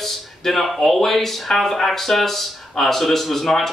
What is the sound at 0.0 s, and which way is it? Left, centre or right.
Speech, centre.